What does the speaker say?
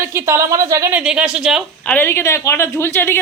কি তালা মারা জায়গা নেই, দেখে আসো যাও। আর এদিকে দেখ কটা ঝুলছে এদিকে।